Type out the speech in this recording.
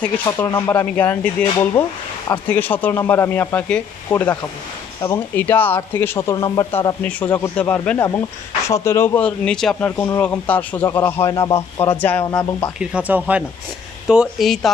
থেকে 17 নাম্বার আমি গ্যারান্টি দিয়ে বলবো, 8 থেকে 17 নাম্বার আমি আপনাকে করে দেখাবো। এবং এটা 8 থেকে 17 নাম্বার তার আপনি সোজা করতে পারবেন এবং 17 নিচে আপনার কোনো রকম তার সোজা করা হয় না বা করা যায়ও না এবং পাখির খাঁচাও হয় না। তো এই তার।